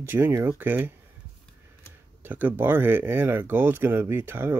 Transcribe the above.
Jr., okay. Tucker Barhydt, and our gold's going to be Tyler